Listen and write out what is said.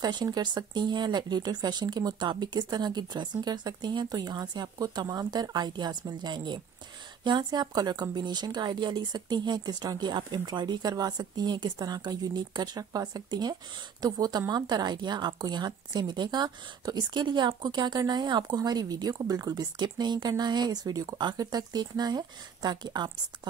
Fashion कर सकती हैं, लेटेस्ट फैशन के मुताबिक किस तरह की ड्रेसिंग कर सकती हैं, तो यहाँ से आपको तमाम तर आइडियाज़ मिल जाएंगे। यहाँ से आप कलर कॉम्बिनेशन का आइडिया ले सकती हैं, किस तरह की आप एम्ब्रॉयडरी करवा सकती हैं, किस तरह का यूनिक कट रखवा सकती हैं, तो वो तमाम तर आइडिया आपको यहाँ से मिलेगा। तो इसके लिए आपको क्या करना है, आपको हमारी वीडियो को बिल्कुल भी स्किप नहीं करना है, इस वीडियो को आखिर तक देखना है ताकि आप।